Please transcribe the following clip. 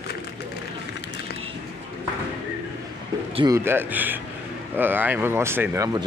Dude, that I ain't even gonna say that. I'm gonna